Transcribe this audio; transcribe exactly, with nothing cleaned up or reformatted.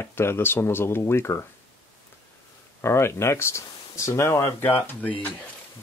Uh, this one was a little weaker. All right, next. So now I've got the